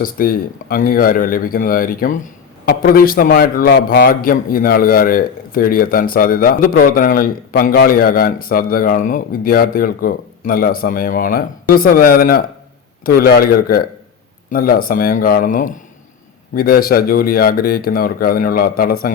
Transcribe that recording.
പ്രശസ്തി, അംഗീകാരവും ലഭിക്കുന്നതായിരിക്കും. അപ്രതീക്ഷിതമായിട്ടുള്ള ഭാഗ്യം ഈ നാളുകാരെ തേടിയെത്താൻ സാധ്യത. പൊതുപ്രവർത്തനങ്ങളിൽ പങ്കാളിയാകാൻ സാധ്യത കാണുന്നു. വിദ്യാർത്ഥികൾക്ക് നല്ല സമയമാണ്. ദിവസവേതന തൊഴിലാളികൾക്ക് നല്ല സമയം കാണുന്നു. വിദേശ ജോലി ആഗ്രഹിക്കുന്നവർക്ക് അതിനുള്ള തടസ്സങ്ങൾ.